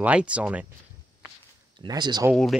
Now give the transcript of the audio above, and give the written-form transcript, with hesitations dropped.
Lights on it. And that's just